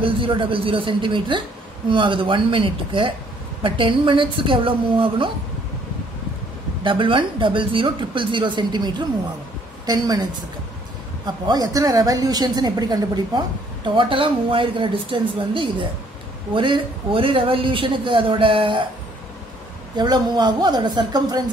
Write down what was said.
0000 centimetre move ஆகுது 1 மினிட்டுக்கு. But 10 மினிட்ஸுக்கு எவ்வளோ move ஆகணும்? 1100000 centimetre move ஆகும் 10 மினிட்ஸுக்கு. அப்போது எத்தனை ரெவல்யூஷன்ஸ்னு எப்படி கண்டுபிடிப்போம்? டோட்டலாக மூவ் ஆகிருக்கிற டிஸ்டன்ஸ் வந்து இது. ஒரு ரெவல்யூஷனுக்கு அதோட எவ்வளோ மூவ் ஆகும், அதோட சர்க்கம்ஃபரன்ஸ்.